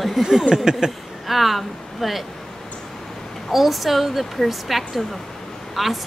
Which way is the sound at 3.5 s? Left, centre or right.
Centre.